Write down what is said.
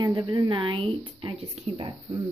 End of the night, I just came back from